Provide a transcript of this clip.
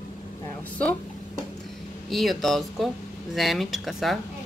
Evo su. I odozgo zemička sa